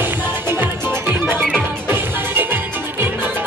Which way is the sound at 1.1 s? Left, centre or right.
Right.